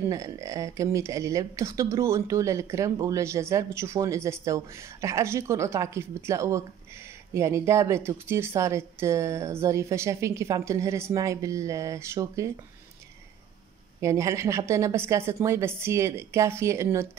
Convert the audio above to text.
كمية قليلة. بتختبروا انتو للكرنب وللجزر بتشوفون إذا استووا. رح ارجيكم قطعة كيف بتلاقوها يعني دابت وكتير صارت ظريفة. شايفين كيف عم تنهرس معي بالشوكة؟ يعني نحن حطينا بس كاسة مي، بس هي كافية انه.